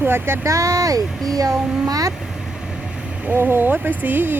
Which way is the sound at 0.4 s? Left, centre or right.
Right.